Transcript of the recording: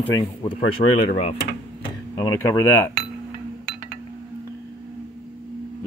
Thing with the pressure regulator valve. I'm going to cover that.